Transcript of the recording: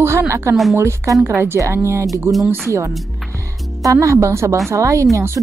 Tuhan akan memulihkan kerajaannya di Gunung Sion. Tanah bangsa-bangsa lain yang sudah